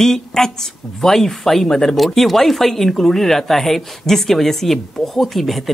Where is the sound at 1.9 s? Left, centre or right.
Centre.